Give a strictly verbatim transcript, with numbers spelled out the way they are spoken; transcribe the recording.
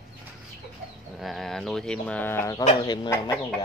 À, nuôi thêm, có nuôi thêm mấy con gà.